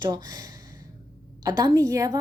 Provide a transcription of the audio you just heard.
Що Адам і Єва.